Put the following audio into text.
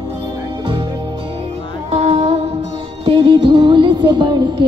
तेरी धूल से बढ़ के।